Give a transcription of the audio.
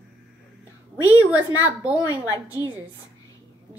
We was not born like Jesus.